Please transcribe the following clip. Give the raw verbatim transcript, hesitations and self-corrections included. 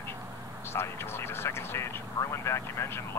Uh, you can see the second stage Merlin vacuum engine.